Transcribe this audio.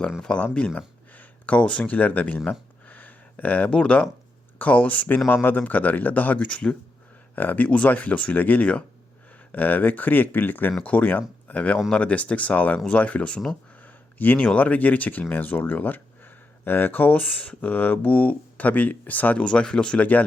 Falan bilmem. Chaos'unkileri de bilmem. Burada Chaos benim anladığım kadarıyla daha güçlü bir uzay filosuyla geliyor. Ve Krieg birliklerini koruyan ve onlara destek sağlayan uzay filosunu yeniyorlar ve geri çekilmeye zorluyorlar. Chaos bu tabi sadece uzay filosuyla gelmiyor.